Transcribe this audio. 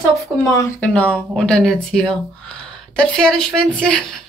Zopf gemacht, genau. Und dann jetzt hier das Pferdeschwänzchen.